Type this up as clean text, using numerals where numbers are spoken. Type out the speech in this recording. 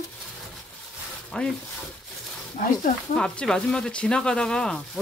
아니, 맛있었어? 그 앞집 아줌마도 지나가다가.